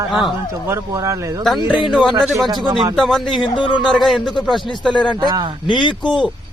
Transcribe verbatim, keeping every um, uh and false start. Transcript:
దాని గురించి ఎవ్వరు పోరాడలేదు. తండ్రి, నువ్వు అన్నది మంచిగుంది. ఇంతమంది హిందువులు ఉన్నారుగా, ఎందుకు ప్రశ్నిస్తలేరంటే ఆ. నీకు.